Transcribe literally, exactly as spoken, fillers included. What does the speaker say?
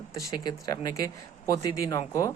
তো সেক্ষেত্রে আপনাকে প্রতিদিন অঙ্ক।